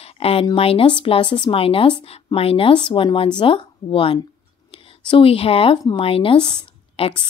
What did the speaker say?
And minus plus is minus, minus 1 1 is 1. So we have minus x.